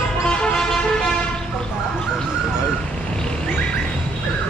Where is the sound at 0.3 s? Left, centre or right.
Left.